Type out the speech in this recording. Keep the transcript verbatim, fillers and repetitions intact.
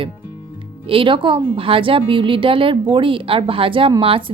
এই রকম ভাজা বিউলি ডালের বড়ি আর ভাজা মাছ।